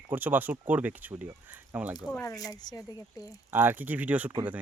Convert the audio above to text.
করছো বা শ্যুট করবে কিছু ভিডিও, কেমন লাগছে? খুব ভালো লাগছে ওদিকে পেয়ে। আর কি কি ভিডিও শ্যুট করবে তুমি?